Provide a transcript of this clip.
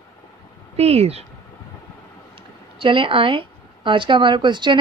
पीर। चलें आए, आज का हमारा क्वेश्चन।